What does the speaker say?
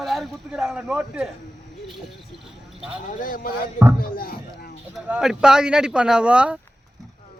50,000 குத்துக்கிறாங்களே note. அடி பாவி, நடி பண்ணாவா?